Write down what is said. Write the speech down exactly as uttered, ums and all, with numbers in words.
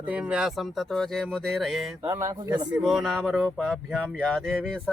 వ్యాసం తతో జయముదీరయే. యస్శివో నామరూపాభ్యాం యా దేవి.